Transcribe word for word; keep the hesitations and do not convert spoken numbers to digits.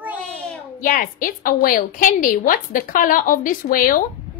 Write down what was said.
Whale. Yes, it's a whale. Candy, what's the color of this whale?